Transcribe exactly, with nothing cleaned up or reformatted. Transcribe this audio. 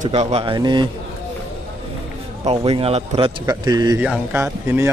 Juga wah, ini towing alat berat juga diangkat. Ini yang